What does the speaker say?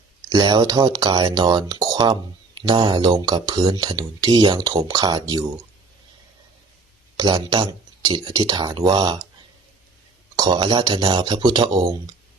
แล้วทอดกายนอนคว่ำหน้าลงกับพื้นถนนที่ยังถมขาดอยู่ พลันตั้งจิตอธิษฐานว่า ขออาราธนาพระพุทธองค์